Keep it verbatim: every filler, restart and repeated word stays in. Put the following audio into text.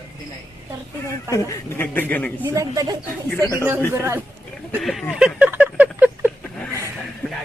thirty-nine pala. Dinagdagan ng isa. Dinagdagan ko ng isa, ginangguran.